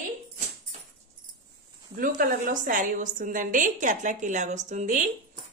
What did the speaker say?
Blue colour లో శారీ వస్తుందండి. Catalogue ఇలాగ వస్తుంది.